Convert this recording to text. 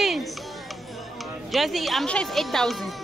Jersey, I'm sure it's 8,000.